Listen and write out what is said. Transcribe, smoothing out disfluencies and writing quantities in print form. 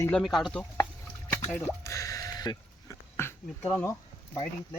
हिला मी काढतो साईड. मित्रांनो, बाईट घेतलंय.